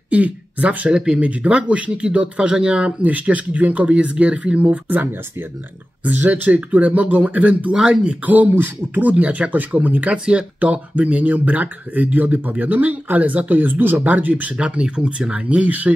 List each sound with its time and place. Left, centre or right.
0.1 s speech: right
0.9 s speech: centre
1.2 s speech: right
6.0 s speech: right
7.7 s speech: right
8.3 s speech: right
9.1 s speech: right
14.0 s speech: right
14.6 s speech: right